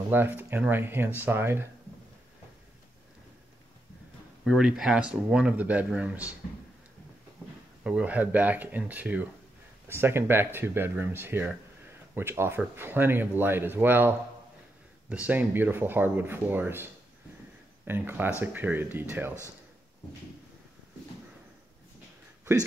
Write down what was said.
The left and right hand side. We already passed one of the bedrooms, but we'll head back into the second back two bedrooms here, which offer plenty of light as well. The same beautiful hardwood floors and classic period details. Please.